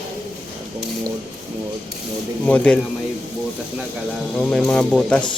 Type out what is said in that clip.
Kung model, Model. Na may butas na kailangan. Oh, may mga butas.